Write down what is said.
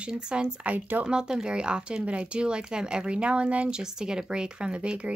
Scents. I don't melt them very often, but I do like them every now and then just to get a break from the bakery.